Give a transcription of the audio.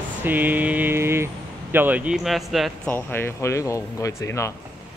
次入嚟 EMAX 咧，就係去呢個玩具展啦。